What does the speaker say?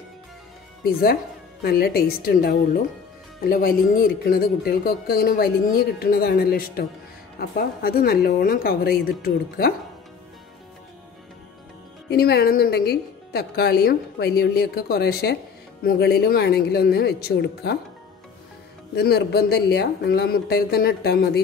Pizza നല്ല taste ഉണ്ടാവുള്ളൂ. നല്ല വലിഞ്ഞിരിക്കണത് കുട്ടികൾക്കൊക്കെ അങ്ങനെ വലിഞ്ഞ് കിട്ടണതാണല്ലോ ഇഷ്ടം. അപ്പോൾ അത് നല്ലോണം കവർ ചെയ്തിട്ട് കൊടുക്കുക. ഇനി വേണമെന്നുണ്ടെങ്കിൽ തക്കാളിയും വലിയുള്ളിയൊക്കെ കുറേശ്ശെ മുകളിലും വേണമെങ്കിലൊന്ന് വെച്ച് കൊടുക്കുക. ഇത് നിർബന്ധമില്ല, നിങ്ങൾ ആ മുട്ടയിൽ തന്നെ ഇട്ടാൽ മതി.